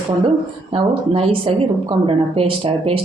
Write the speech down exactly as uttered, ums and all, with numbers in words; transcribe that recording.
ಕೊಂಡು ನಾವು ನೈಸಾಗಿ ರುಬ್ಕೊಂಬಿಡೋಣ paste paste.